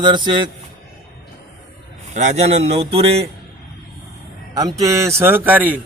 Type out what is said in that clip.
मार्गदर्शक राजानंद नवतुरे, आमचे सहकारी.